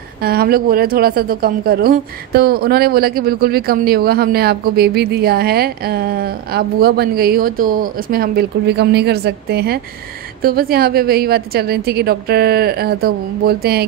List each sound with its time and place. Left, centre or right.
0.2 s speech: right